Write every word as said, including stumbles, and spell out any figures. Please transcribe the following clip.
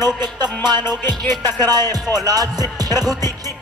तब मानोगे कि टकराए फौलाद से। रघु तीखी।